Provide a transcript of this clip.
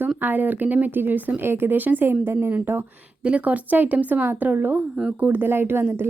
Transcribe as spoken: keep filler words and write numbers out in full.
ആര്യവർക്കിന്റെ മെറ്റീരിയൽസും ഏകദേശം സെയിം തന്നെയാണ് കേട്ടോ. ഇതിൽ കുറച്ച് ഐറ്റംസ് മാത്രമേ ഉള്ളൂ കൂടുതലായിട്ട് വന്നിട്ടുള്ളത്.